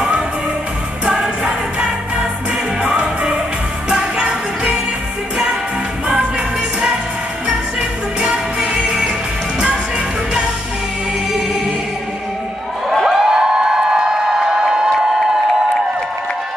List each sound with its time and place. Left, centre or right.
1.0 s music: centre
8.2 s music: right
13.0 s a sound: centre